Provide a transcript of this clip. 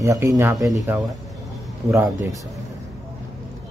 यकीन यहाँ पे लिखा हुआ है पूरा, आप देख सकते हैं।